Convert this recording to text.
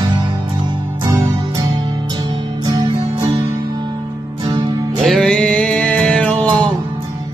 Living alone.